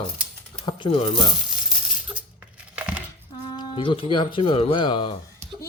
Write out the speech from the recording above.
합치면 얼마야? 아, 이거 두 개 합치면 얼마야?